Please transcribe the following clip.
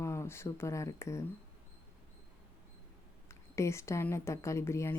சூப்பராக இருக்குது. டேஸ்டான தக்காளி பிரியாணி.